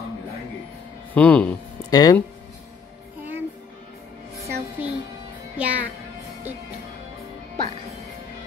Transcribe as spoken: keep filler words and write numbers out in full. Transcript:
Hmm. And? And Sophia Iqbal.